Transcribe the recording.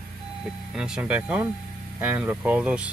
Ignition back on, and look, all those